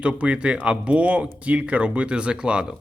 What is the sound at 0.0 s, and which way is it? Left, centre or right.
Speech, right.